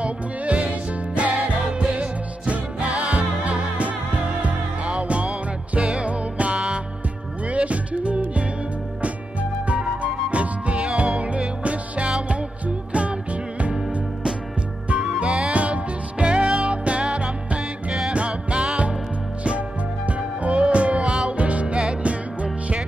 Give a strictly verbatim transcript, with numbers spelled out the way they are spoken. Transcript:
Wish that I wish tonight. I wanna tell my wish to you. It's the only wish I want to come true. There's this girl that I'm thinking about. Oh, I wish that you would check.